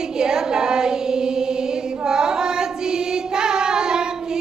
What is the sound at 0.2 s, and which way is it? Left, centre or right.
Choir, centre.